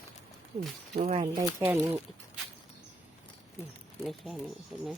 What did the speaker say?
เมื่อวานได้แค่นี้ ได้แค่นี้เห็นไหม